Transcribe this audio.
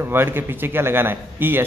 Word के पीछे क्या लगाना है, ES।